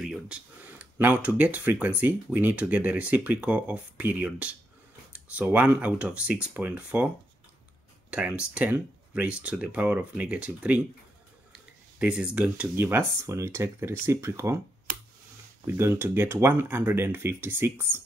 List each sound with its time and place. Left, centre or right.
0.0 s speech: centre
8.1 s speech: centre
11.5 s a sound: centre
12.4 s speech: centre
15.6 s speech: centre